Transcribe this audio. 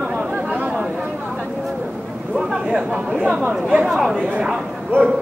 别靠这墙。